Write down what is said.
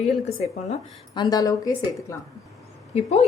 பொரியலுக்கு சேர்ப்போம்ல அந்த அளவுக்கே சேர்த்துக்கலாம். இப்போது